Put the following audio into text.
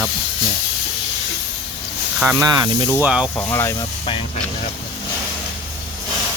ครับเนี่ย คานหน้านี่ไม่รู้ว่าเอาของอะไรมาแปลงใส่นะครับ